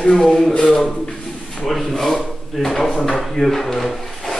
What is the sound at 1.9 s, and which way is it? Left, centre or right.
Speech, centre.